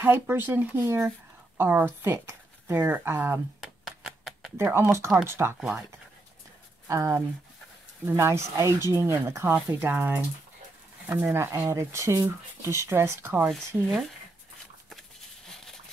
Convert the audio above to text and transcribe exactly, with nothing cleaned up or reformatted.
Papers in here are thick. They're, um, they're almost cardstock-like. Um, the nice aging and the coffee dyeing. And then I added two distressed cards here.